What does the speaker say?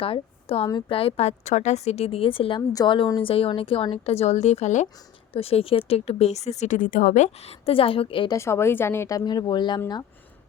তো আমি প্রায় 5-6টা সিটি দিয়েছিলাম, জল অনুযায়ী। অনেকে অনেকটা জল দিয়ে ফেলে, তো সেই ক্ষেত্রে একটু বেশি সিটি দিতে হবে। তো যাই হোক, এটা সবাই জানে, এটা আমি আর বললাম না।